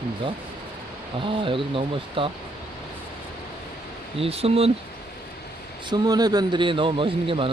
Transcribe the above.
아, 여기도 너무 멋있다. 이 숨은 해변들이 너무 멋있는 게 많아.